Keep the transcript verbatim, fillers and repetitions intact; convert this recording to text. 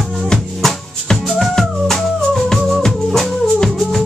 Ooh.